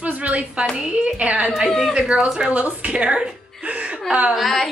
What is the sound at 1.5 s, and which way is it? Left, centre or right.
Speech, centre.